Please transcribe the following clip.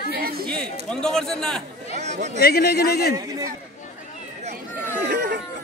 কি বন্ধ করছেন না? এগিন, এগিন, এগিন।